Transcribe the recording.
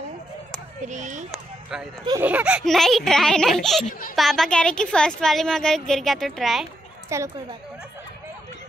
3 नहीं, ट्राई नहीं। पापा कह रहे कि फर्स्ट वाले में अगर गिर गया तो ट्राई। चलो कोई बात नहीं।